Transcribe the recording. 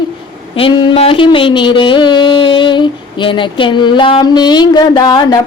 என் மகிமை நீரே, எனக்கெல்லாம் நீங்க தான.